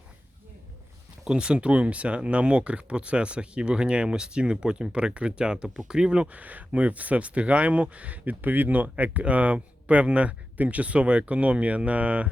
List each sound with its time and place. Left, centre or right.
1.2 s speech: right
6.2 s speech: right